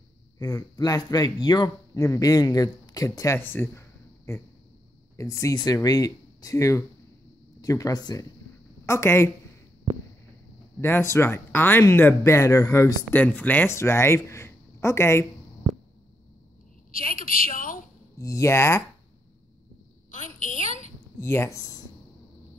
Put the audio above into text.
Flashwave, you're being a contestant in season 2 2%. Okay. That's right. I'm the better host than Flashwave. Okay. Jacob Show? Yeah. I'm in? Yes.